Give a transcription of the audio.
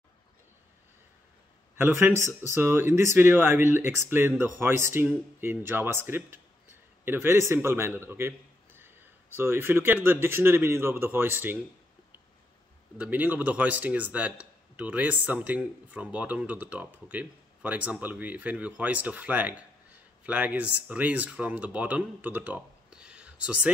Hello friends, so in this video I will explain the hoisting in JavaScript in a very simple manner. Okay, so if you look at the dictionary meaning of the hoisting, the meaning of the hoisting is that to raise something from bottom to the top. Okay, for example, when we hoist a flag, flag is raised from the bottom to the top. So same